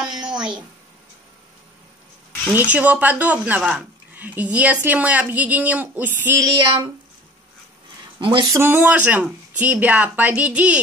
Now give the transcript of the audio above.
Мной. Ничего подобного. Если мы объединим усилия, мы сможем тебя победить.